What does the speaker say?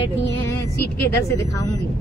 बैठी हैं, सीट के इधर से दिखाऊंगी।